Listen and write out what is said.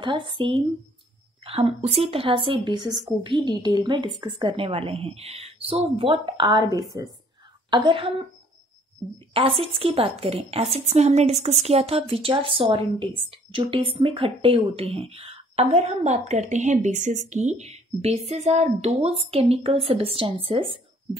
था, सेम हम उसी तरह से बेसिस को भी डिटेल में डिस्कस करने वाले हैं। So what are bases? अगर हम एसिड्स की बात करें, एसिड्स में हमने डिस्कस किया था which are sour in taste, जो टेस्ट में खट्टे होते हैं। अगर हम बात करते हैं बेसिस की, bases are those chemical substances।